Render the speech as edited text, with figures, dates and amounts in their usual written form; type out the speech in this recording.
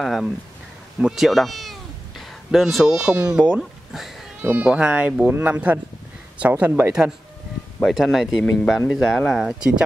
1 triệu đồng. Đơn số 04 gồm có 2, 4, 5 thân, 6 thân, 7 thân. 7 thân này thì mình bán với giá là 900.